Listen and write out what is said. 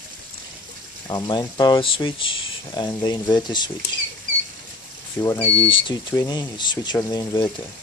Our main power switch and the inverter switch. If you want to use 220, you switch on the inverter.